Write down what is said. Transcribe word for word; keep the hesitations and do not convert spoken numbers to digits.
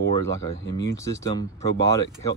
Is like a immune system probiotic health.